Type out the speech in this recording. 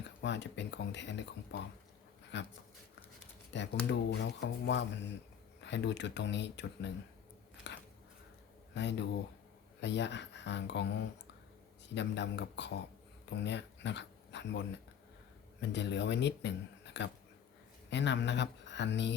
ครับว่าจะเป็นของแท้หรือของปลอมนะครับ แต่ผมดูแล้วเขาว่ามันให้ดูจุดตรงนี้จุดหนึ่งนะครับ ให้ดู ระยะห่างของ สีดำๆกับขอบตรงเนี้ยนะครับด้านบนเนี่ย มันจะเหลือไว้นิดหนึ่งนะครับ แนะนำนะครับร้านนี้